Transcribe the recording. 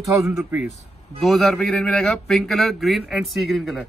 2000 rupees, 2000 रुपए की range में रहेगा। Pink colour, green and sea green colour.